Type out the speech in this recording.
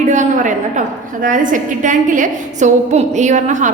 ഇടുക എന്ന് പറയുന്നത് കേട്ടോ. അതായത് സെപ്റ്റിക് ടാങ്കിൽ സോപ്പും ഈ പറഞ്ഞ.